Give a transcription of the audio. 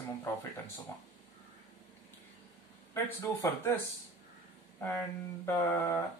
Profit and so on. Let's do for this, and